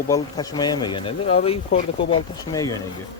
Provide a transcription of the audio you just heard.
Balı taşımaya mı yönelir? Arı ilk oradaki o balı taşımaya yöneliyor.